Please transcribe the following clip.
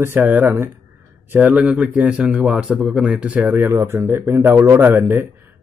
ഷെയറാണ്. ഷെയറിൽ നിങ്ങൾ ക്ലിക്ക് ചെയ്യുന്ന ശേഷം നിങ്ങൾക്ക് വാട്സപ്പൊക്കെ നേരിട്ട് ഷെയർ ചെയ്യാനുള്ള ഓപ്ഷൻ ഉണ്ട്. പിന്നെ ഡൗൺലോഡ് ആവന്റെ.